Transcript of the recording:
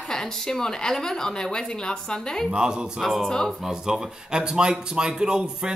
And Shimon Ellerman on their wedding last Sunday. Mazel tov. Mazel tov. Mazel tov. To my good old friend.